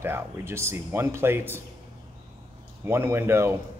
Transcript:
Out. We just see one plate, one window.